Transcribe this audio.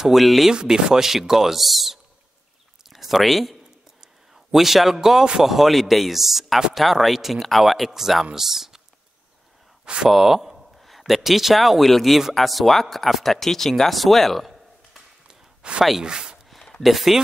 Will leave before she goes. 3. We shall go for holidays after writing our exams. 4. The teacher will give us work after teaching us well. 5. The thief.